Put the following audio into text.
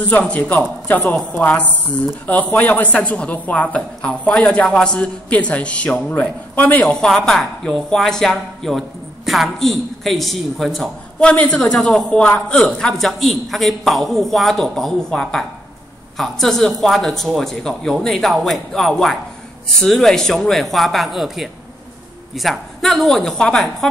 状结构叫做花丝，而花药会散出好多花粉。好，花药加花丝变成雄蕊，外面有花瓣，有花香，有糖液，可以吸引昆虫。外面这个叫做花萼，它比较硬，它可以保护花朵，保护花瓣。好，这是花的错偶结构，由内到外，雌蕊、雄蕊、花瓣、萼片。以上。那如果你的花瓣。